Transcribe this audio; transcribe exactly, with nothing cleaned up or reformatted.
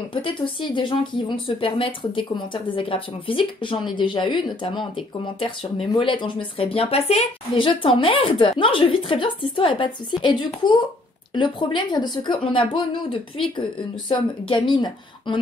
Peut-être aussi des gens qui vont se permettre des commentaires désagréables sur mon physique. J'en ai déjà eu, notamment des commentaires sur mes mollets dont je me serais bien passée. Mais je t'emmerde! Non, je vis très bien cette histoire et pas de soucis. Et du coup, le problème vient de ce que on a beau, nous, depuis que nous sommes gamines, on